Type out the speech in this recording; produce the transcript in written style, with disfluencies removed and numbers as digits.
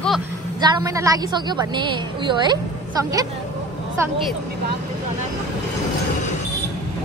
जाडो महिना लागिसक्यो भन्ने उयो है, सङ्केत। सङ्केत।